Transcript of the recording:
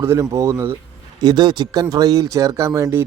കൂടുതലും പോകുന്നത്. ഇത് ചിക്കൻ ഫ്രൈയിൽ ചേർക്കാൻ വേണ്ടി.